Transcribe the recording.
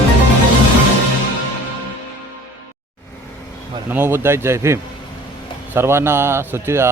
नमो बुद्धाय, जय भीम. सर्वांना.